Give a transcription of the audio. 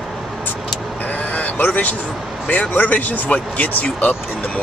Motivation is what gets you up in the morning.